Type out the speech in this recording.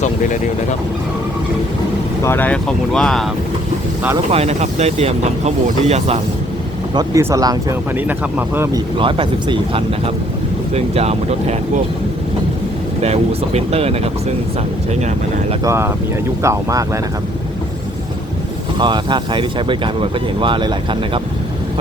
ส่งเดลินิวส์นะครับ ก็ได้ข้อมูลว่า การรถไฟนะครับได้เตรียมทำข้อมูลที่จะสั่ง รถดีเซลรางเชิงพาณิชย์นะครับ มาเพิ่มอีก 184 คันนะครับ ซึ่งจะเอามาทดแทนพวก แดวูสปรินเตอร์นะครับ ซึ่งสั่งใช้งานมานานแล้วก็มีอายุเก่ามากแล้วนะครับ ก็ถ้าใครได้ใช้บริการบ่อยๆก็จะเห็นว่าหลาย ๆ คันนะครับ